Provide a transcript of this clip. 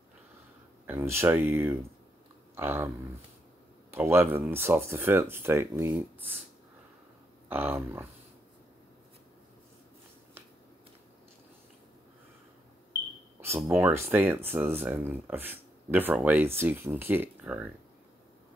And show you 11 self-defense techniques, some more stances, and different ways you can kick, right?